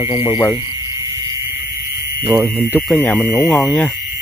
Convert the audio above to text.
Con bự bự. Rồi mình chúc cái nhà mình ngủ ngon nha.